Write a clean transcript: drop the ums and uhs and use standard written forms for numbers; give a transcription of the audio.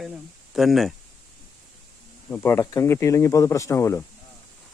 തന്നെ. പടക്കം കിട്ടിയില്ലെങ്കിൽ ഇപ്പൊ അത് പ്രശ്നമാവുമല്ലോ.